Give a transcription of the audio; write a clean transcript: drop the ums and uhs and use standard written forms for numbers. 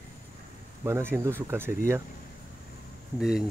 Van haciendo su cacería de